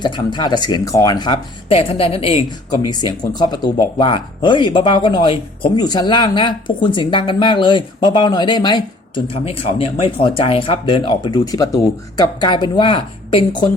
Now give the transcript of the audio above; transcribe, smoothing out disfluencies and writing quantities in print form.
จะทำท่าจะเฉือนคอนะครับแต่ทันใดนั้นเองก็มีเสียงคนเคาะประตูบอกว่าเฮ้ยเบาๆก็หน่อย ผมอยู่ชั้นล่างนะ พวกคุณเสียงดังกันมากเลยเบาๆหน่อยได้ไหมจนทำให้เขาเนี่ยไม่พอใจครับเดินออกไปดูที่ประตูกลับกลายเป็นว่าเป็นคน